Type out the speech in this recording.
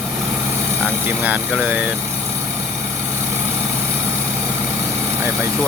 ทางทีมงานก็เลย ให้ไปช่วย